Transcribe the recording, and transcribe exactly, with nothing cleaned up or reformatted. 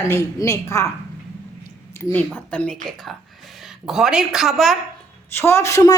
নেই, নে খা, নে ভাতটা মেখে খা। ঘরের খাবার সব সময়।